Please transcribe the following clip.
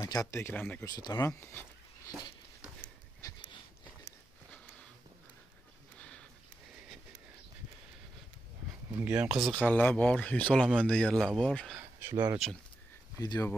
Katta ekranda ko'rsataman. Bunga ham qiziqqanlar bor, uy solaman deganlar bor. Shular uchun video.